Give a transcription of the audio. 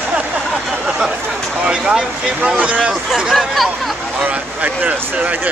Keep right where they're at. All right, right there. Stay right there.